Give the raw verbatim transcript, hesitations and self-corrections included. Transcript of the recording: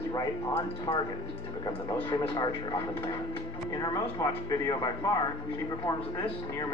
Right on target to become the most famous archer on the planet. In her most watched video by far, she performs this near.